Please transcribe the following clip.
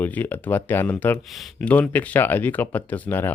रोजी अथवा त्यानंतर दोनपेक्षा अधिक अपत्य असणाऱ्या.